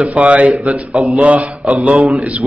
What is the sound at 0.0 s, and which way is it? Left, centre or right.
Speech, right.